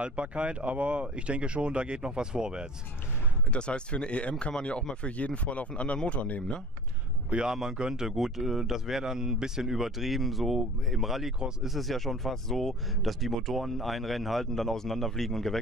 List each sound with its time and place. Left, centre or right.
0.0 s speech: right
3.5 s speech: left
7.4 s speech: centre
8.2 s speech: centre